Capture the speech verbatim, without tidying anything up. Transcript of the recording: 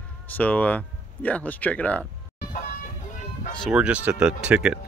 So uh, yeah, let's check it out. So we're just at the ticket.